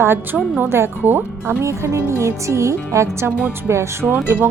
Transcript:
তার জন্য দেখো আমি এখানে নিয়েছি 1 চামচ বেসন এবং